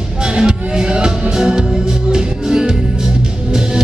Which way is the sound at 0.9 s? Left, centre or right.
Centre.